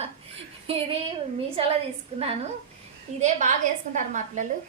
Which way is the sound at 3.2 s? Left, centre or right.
Right.